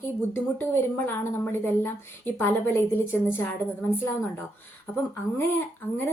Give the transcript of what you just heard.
ഈ ബുദ്ധിമുട്ട് വരുമ്പോഴാണ് നമ്മളിതെല്ലാം ഈ പല പല ഇതിൽ ചെന്ന് ചാടുന്നത്. മനസ്സിലാവുന്നുണ്ടോ? അപ്പം അങ്ങനെ.